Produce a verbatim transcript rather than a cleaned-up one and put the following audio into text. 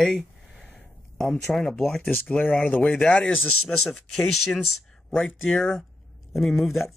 I'm trying to block this glare out of the way. That is the specifications right there. Let me move that.